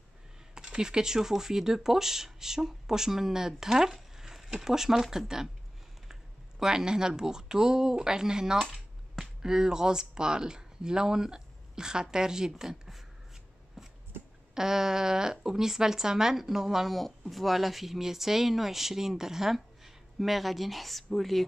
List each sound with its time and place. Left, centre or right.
0.6 s speech: centre
6.6 s speech: centre
13.8 s a sound: centre
14.5 s speech: centre